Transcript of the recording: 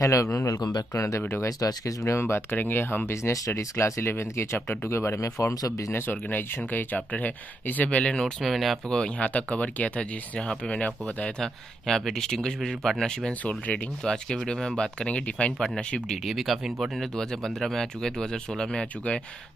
Hello everyone, welcome back to another video guys। तो आज के इस वीडियो में बात करेंगे हम business studies class 11 के चैप्टर 2 के बारे में। Forms of business organisation का ये चैप्टर है। इससे पहले नोट्स में मैंने आपको यहाँ तक कवर किया था, जिस जहाँ पे मैंने आपको बताया था यहाँ पे distinguish between partnership and sole trading। तो आज के वीडियो में हम बात करेंगे define partnership deed. ये भी काफ़ी इंपॉर्टेंट है, 2015 में आ चुका है, 2016 में आ चुका है।